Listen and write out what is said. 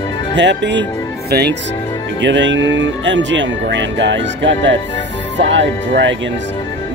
Happy Thanksgiving, MGM Grand, guys. Got that Five Dragons.